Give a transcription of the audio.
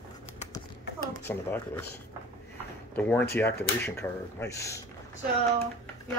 What's on the back of this? The warranty activation card. Nice. So.